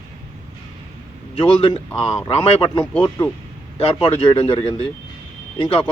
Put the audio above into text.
Ramayapatnam port ఏర్పాటు చేయడం జరిగింది. ఇంకా.